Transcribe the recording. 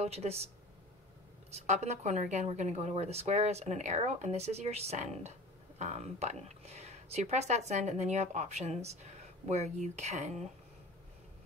Go to this up in the corner again, we're going to go to where the square is and an arrow, and this is your send button. So you press that send, and then you have options where you can